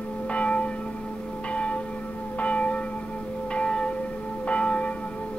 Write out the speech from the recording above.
(no speech)